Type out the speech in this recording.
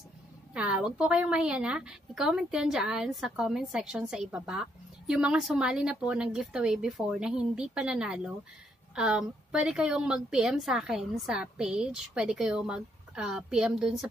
Wag po kayong mahiya na. I-comment yan dyan sa comment section sa ibaba. Yung mga sumali na po ng giveaway before na hindi pa nanalo, pwede kayong mag-PM sa akin sa page. Pwede kayong mag-PM dun sa